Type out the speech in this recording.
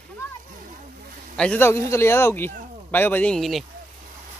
আচ্ছা যাও, কিছু চলিয়া যাও কি? বাই বাই দিন কিনে।